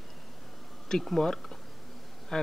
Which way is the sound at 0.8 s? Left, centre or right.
Centre.